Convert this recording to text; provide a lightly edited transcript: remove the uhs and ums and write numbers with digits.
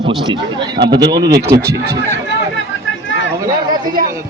উপস্থিত, আপনাদের অনুরোধ করছি।